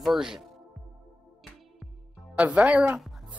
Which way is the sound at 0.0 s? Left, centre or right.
Centre.